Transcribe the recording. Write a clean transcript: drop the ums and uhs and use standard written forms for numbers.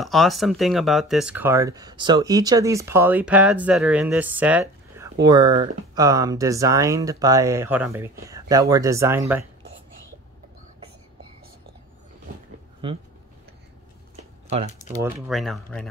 Awesome thing about this card, so each of these polypads that are in this set were designed by, hold on baby, that were designed by, Hold on, well, right now.